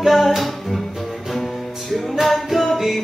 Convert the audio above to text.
กัน เท่านั้นก็ดี